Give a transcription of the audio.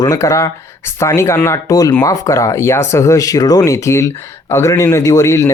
पूर्ण करा, स्थानिकांना टोल माफ करा यासह शिरढोण येथील अग्रणी नदीवरील.